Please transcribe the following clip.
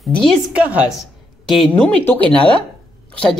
10 cajas que no me toque nada. O sea,